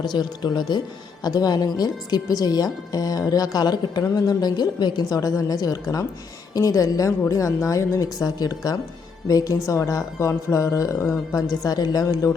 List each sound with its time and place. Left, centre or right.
0.0 s speech: left